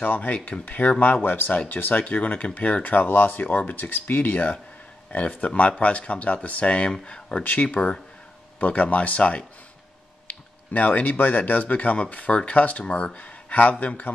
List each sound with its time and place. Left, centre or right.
0.0 s speech: left; by 7.4 s centre
7.4 s speech: left